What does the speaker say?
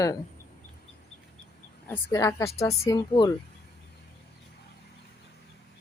আজকের আকাশটা সিম্পল।